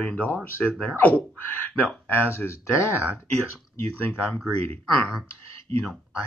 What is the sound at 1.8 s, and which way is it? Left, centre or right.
Speech, left.